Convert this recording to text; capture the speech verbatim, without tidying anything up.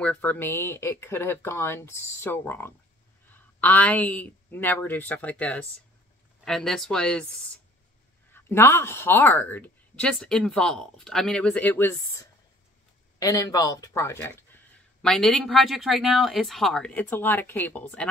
Where for me, it could have gone so wrong. I never do stuff like this. And this was not hard, just involved. I mean, it was, it was an involved project. My knitting project right now is hard. It's a lot of cables, and